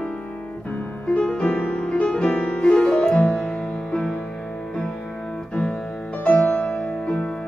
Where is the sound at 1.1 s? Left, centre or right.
Centre.